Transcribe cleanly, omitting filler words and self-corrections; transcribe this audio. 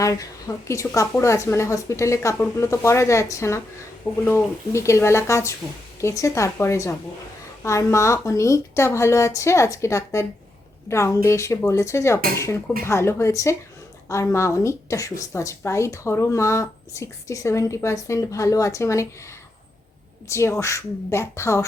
আর কিছু কাপড়ও আছে, মানে হসপিটালের কাপড়গুলো তো পরা যাচ্ছে না, ওগুলো বিকেলবেলা কাচবো, কেচে তারপরে যাব। আর মা অনেকটা ভালো আছে। আজকে ডাক্তার রাউন্ডে এসে বলেছে যে অপারেশন খুব ভালো হয়েছে আর মা অনেকটা সুস্থ আছে। প্রায় ধরো মা 60-70% ভালো আছে, মানে যে ব্যথা।